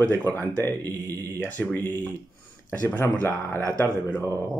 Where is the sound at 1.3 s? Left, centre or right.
Left.